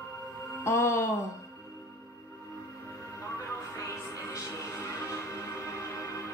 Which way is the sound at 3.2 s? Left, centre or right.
Left.